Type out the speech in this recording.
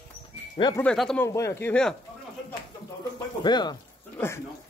Vem aproveitar e tomar um banho aqui, venha. Venha.